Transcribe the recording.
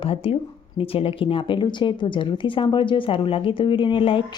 ભાતિયું નીચે લખીને આપેલું છે, તો જરૂરથી સાંભળજો. સારું લાગે તો વિડીયોને લાઇક.